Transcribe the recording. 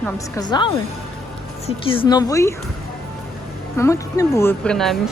Нам сказали. Це якийсь новий. Ну, ми тут не були принаймні.